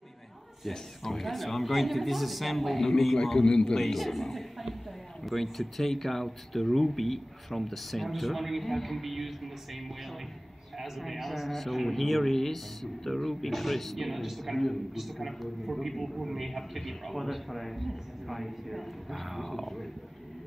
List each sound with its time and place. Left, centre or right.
0.7 s speech: centre
3.2 s a man's voice: centre
3.7 s a man's voice: centre